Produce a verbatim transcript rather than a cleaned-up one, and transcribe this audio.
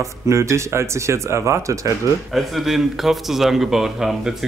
nötig, als ich jetzt erwartet hätte. Als wir den Kopf zusammengebaut haben, beziehungsweise